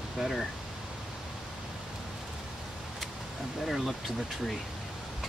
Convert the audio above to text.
I better look to the tree.